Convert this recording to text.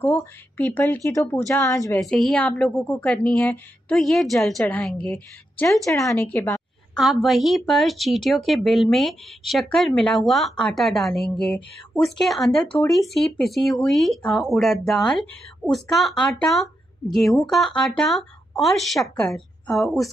को पीपल की तो पूजा आज वैसे ही आप लोगों को करनी है, तो ये जल चढ़ाएंगे। जल चढ़ाने के बाद आप वहीं पर चींटियों के बिल में शक्कर मिला हुआ आटा डालेंगे। उसके अंदर थोड़ी सी पिसी हुई उड़द दाल, उसका आटा, गेहूं का आटा और शक्कर, उस।